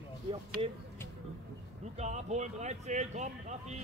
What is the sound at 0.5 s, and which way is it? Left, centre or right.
Speech, right.